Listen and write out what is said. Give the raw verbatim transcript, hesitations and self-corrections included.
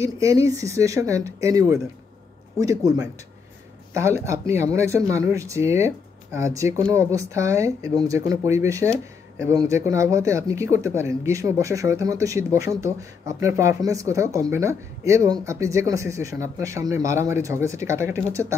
In any situation and any weather with a cool mind. তাহলে আপনি এমন একজন মানুষ যে যে কোনো অবস্থায় এবং যে কোনো পরিবেশে এবং যে কোনো আবহাওয়াতে আপনি কী করতে পারেন? গ্রীষ্ম, বর্ষা, শরৎ, হেমন্ত, শীত, বসন্ত, আপনার পারফরমেন্স কোথাও কমবে না। এবং আপনি যে কোনো সিচুয়েশন, আপনার সামনে মারামারি, ঝগড়াঝাটি, কাটাকাটি হচ্ছে।